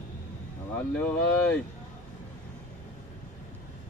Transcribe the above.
संभाल लो भाई।